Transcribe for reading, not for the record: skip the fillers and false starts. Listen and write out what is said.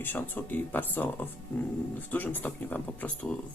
Miesiącu i bardzo w dużym stopniu Wam po prostu.